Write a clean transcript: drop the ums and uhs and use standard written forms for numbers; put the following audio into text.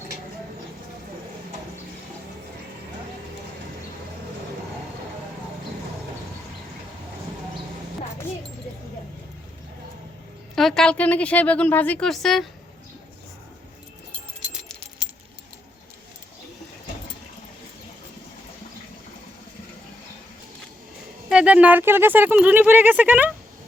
ওই কালকে নাকি সেই বেগুন ভাজি করছে। এদের নারকেল গাছ এরকম রুনি পড়ে গেছে কেন?